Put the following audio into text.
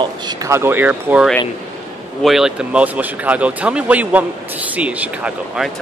Chicago airport and what you like the most about Chicago. Tell me what you want to see in Chicago, all right?